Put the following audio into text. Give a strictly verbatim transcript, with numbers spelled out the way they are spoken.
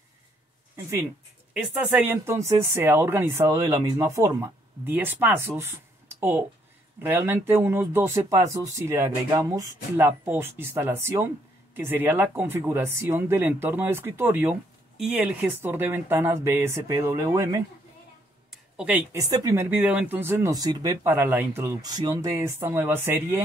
En fin, esta serie entonces se ha organizado de la misma forma, diez pasos o realmente unos doce pasos si le agregamos la post-instalación, que sería la configuración del entorno de escritorio y el gestor de ventanas B S P W M. Ok, este primer video entonces nos sirve para la introducción de esta nueva serie.